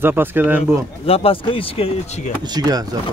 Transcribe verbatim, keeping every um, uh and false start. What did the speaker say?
Zapaskalar ham bu. Zapaska ichiga ichiga. Ichiga.